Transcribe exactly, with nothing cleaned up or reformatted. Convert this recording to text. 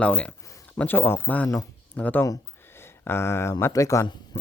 เราเนี่ยมันชอบออกบ้านเนาะเราก็ต้อง อ่ามัดไว้ก่อน